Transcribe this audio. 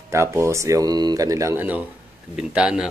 Tapos yung kanilang ano, bintana.